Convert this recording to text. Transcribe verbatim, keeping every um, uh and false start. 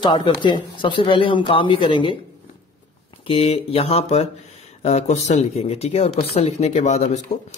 Start करते हैं। सबसे पहले हम काम ये करेंगे कि यहाँ पर क्वेश्चन लिखेंगे, ठीक है, और क्वेश्चन लिखने के बाद हम इसको।